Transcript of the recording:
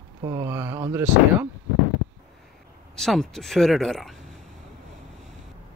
På andre sida, samt førerdøra.